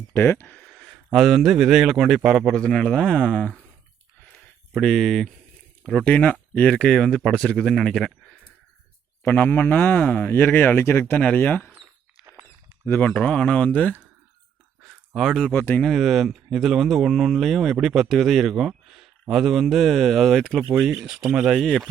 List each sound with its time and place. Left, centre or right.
0.1 s speech: left
0.6 s speech: centre
2.6 s a man's voice: centre
4.7 s speech: centre
6.1 s a man's voice: left
9.2 s speech: left
11.1 s speech: centre
12.8 s speech: left
13.1 s a man's voice: centre
14.8 s a sound: centre
15.5 s speech: left
15.8 s speech: centre
20.7 s speech: centre
21.6 s speech: centre